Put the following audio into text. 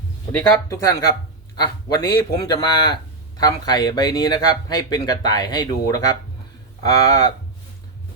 สวัสดีครับทุกท่านครับอ่ะวันนี้ผมจะมาทำไข่ใบนี้นะครับ ให้เป็นกระต่ายให้ดูนะครับ